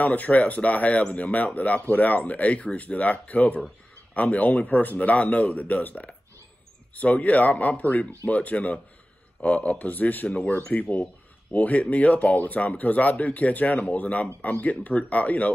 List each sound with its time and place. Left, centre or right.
0.0 s speech: left